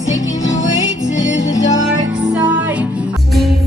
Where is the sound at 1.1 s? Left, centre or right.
Left.